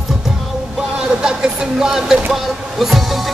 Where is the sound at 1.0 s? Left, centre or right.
Centre.